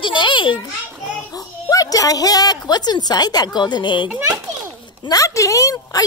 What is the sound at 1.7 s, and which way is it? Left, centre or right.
A woman's voice, left.